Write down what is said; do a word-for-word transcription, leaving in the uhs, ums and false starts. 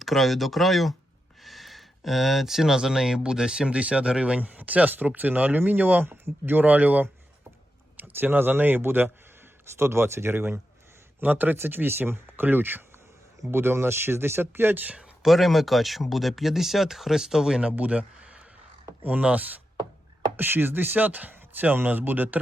Краю до краю. Е, Ціна за неї буде сімдесят гривень. Ця струбцина алюмінієва, дюралєва. Ціна за неї буде сто двадцять гривень. На тридцять вісім ключ буде у нас шістдесят п'ять, перемикач буде п'ятдесят, хрестовина буде у нас шістдесят, ця у нас буде